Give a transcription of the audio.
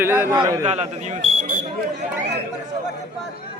झाला तर येऊन.